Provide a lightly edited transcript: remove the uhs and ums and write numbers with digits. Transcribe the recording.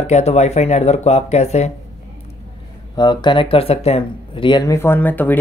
है तो wifi network को आप कैसे कनेक्ट कर सकते हैं Realme phone में। तो वीडियो।